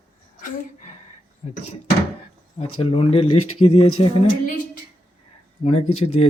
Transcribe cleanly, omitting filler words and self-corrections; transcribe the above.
আচ্ছা আচ্ছা, লন্ড্রির লিস্ট কি দিয়েছে এখানে? লিস্ট অনেক কিছু দিয়েছে।